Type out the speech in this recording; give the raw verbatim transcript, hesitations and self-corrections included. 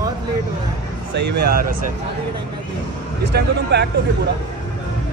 बहुत लेट हो रहा है। सही में यार, वैसे इस टाइम तो तुम पैक्ड हो गए पूरा।